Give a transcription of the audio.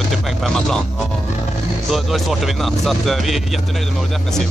70 poäng på hemmaplan. Och då är det svårt att vinna. Så att vi är jättenöjda med vår defensiv.